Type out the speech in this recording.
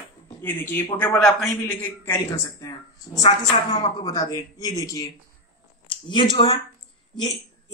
ये देखिए, ये पोर्टेबल आप कहीं भी लेके कैरी कर सकते हैं। साथ ही साथ में हम आपको बता दें, ये देखिए, ये जो है ये।